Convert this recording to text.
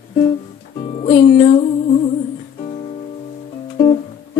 We know.